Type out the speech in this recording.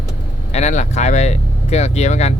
ไอ้นั่นล่ะ ขายไปเครื่องเกียร์เหมือนกัน